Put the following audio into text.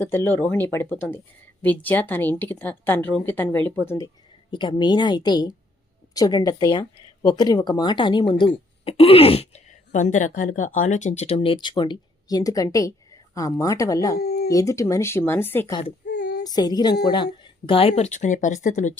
పరిస్థితుల్లో రోహిణి పడిపోతుంది. విద్య తన ఇంటికి తన రూమ్కి తను వెళ్ళిపోతుంది. ఇక మీనా అయితే, చూడండి అత్తయ్య, ఒకరిని ఒక మాట అనే ముందు 100 రకాలుగా ఆలోచించటం నేర్చుకోండి. ఎందుకంటే ఆ మాట వల్ల ఎదుటి మనిషి మనసే కాదు, శరీరం కూడా గాయపరుచుకునే పరిస్థితులు.